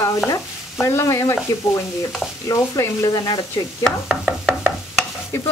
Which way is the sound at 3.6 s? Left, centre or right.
Left.